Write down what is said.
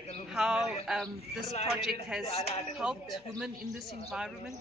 How this project has helped women in this environment.